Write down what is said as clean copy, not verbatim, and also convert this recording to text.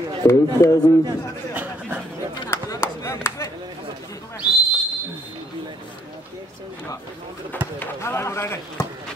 Service.